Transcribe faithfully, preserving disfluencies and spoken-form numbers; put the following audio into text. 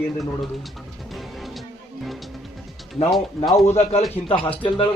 ಏನ್ರಿ ನೋಡೋದು? ನಾವು ನಾವು ಓದೋ ಕಾಲಕ್ಕೆ ಇಂಥ ಹಾಸ್ಟೆಲ್ದಾಗ.